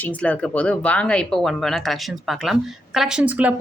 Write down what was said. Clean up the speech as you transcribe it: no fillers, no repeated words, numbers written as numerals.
இருக்க போது. வாங்க, இப்போ ஒன் பை ஒன்னாக கலெக்ஷன்ஸ் பார்க்கலாம். கலெக்ஷன்ஸ்குள்ளே.